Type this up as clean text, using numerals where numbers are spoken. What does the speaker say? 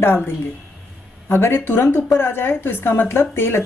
डाल देंगे। अगर ये तुरंत ऊपर आ जाए तो इसका मतलब तेल।